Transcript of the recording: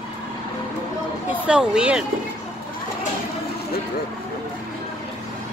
It's so weird. Good, good.